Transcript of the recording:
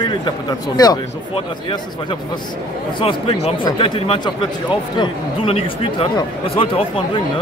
Fehlinterpretation gesehen. Sofort als erstes, weil ich habe, was soll das bringen? Warum stellt ihr die Mannschaft plötzlich auf, die so noch nie gespielt hat? Was sollte Hoffmann bringen? Ne?